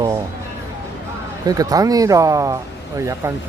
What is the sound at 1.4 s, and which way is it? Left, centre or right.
Speech, centre.